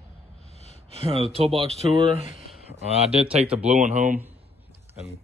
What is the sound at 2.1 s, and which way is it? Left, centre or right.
Speech, left.